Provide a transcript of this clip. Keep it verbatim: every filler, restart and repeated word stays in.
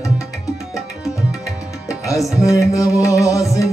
از نی نواز.